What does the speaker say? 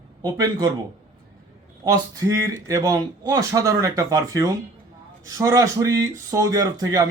Open করব। অস্থির এবং অসাধারণ একটা পারফিউম, সরাসরি সৌদি আরব থেকে আমি।